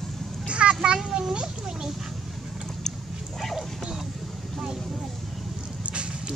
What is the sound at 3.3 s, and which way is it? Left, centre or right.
Bow-wow, centre.